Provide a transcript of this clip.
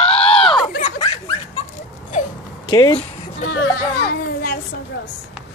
Cade? That was so gross.